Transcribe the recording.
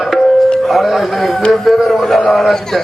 அட, இது வேற ஒரு ஆள்.